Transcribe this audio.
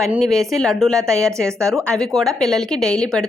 అన్ని వేసి లడ్డూలా తయారు చేస్తారు. అవి కూడా పిల్లలకి డైలీ పెడుతూ.